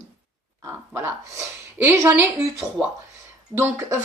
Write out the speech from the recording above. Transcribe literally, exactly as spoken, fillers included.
Hein, voilà. Et j'en ai eu trois. Donc,